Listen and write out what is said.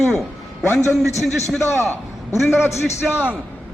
완전 미친 짓입니다. 우리나라 주식시장.